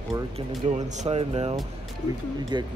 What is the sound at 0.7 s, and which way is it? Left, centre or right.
Speech, right.